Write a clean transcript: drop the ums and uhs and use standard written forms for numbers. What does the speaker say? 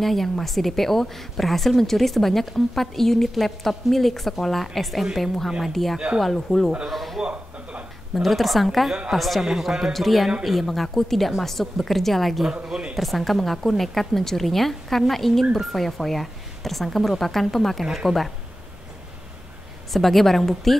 Yang masih DPO berhasil mencuri sebanyak 4 unit laptop milik sekolah SMP Muhammadiyah Kualuh Hulu. Menurut tersangka, pasca melakukan pencurian, ia mengaku tidak masuk bekerja lagi. Tersangka mengaku nekat mencurinya karena ingin berfoya-foya. Tersangka merupakan pemakai narkoba. Sebagai barang bukti,